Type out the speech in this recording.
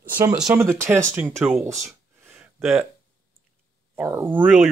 Some of the testing tools that are really,